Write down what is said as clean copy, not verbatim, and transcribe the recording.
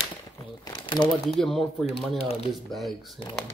You know what? You get more for your money out of these bags, you know.